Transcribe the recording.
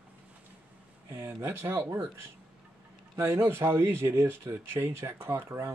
And that's how it works. Now you notice how easy it is to change that clock around.